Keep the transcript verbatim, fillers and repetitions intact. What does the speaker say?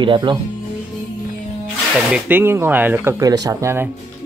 Đẹp luôn. Đặc biệt tiếng những con này là cực kỳ là sạch nha anh em.